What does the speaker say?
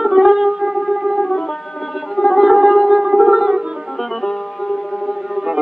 (no speech)